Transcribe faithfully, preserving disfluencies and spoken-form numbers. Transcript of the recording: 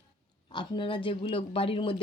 আপনারা যেগুলো বাড়ির মধ্যে।